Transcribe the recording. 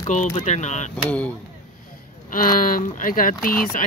Gold, but they're not. Boo. I got these. I